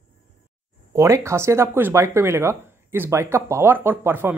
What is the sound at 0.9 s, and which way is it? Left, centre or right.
Speech, centre.